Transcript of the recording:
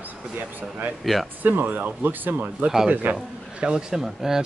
For the episode, right? Yeah. Similar though. Looks similar. Look at this guy. This guy looks similar.